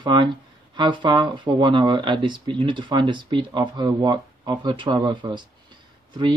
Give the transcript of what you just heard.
Find how far for 1 hour at this speed. You need to find the speed of her walk, of her travel first. 3.